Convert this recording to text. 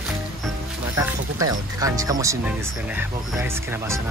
またここかよって感じかもしれないんですけどね、僕大好きな場所。